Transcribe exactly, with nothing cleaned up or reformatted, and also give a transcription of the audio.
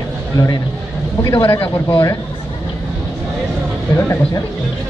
Lorena. Un poquito para acá, por favor, ¿eh? Pero esta cocina rico.